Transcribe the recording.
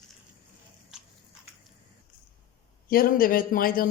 Yarım demet maydanoz.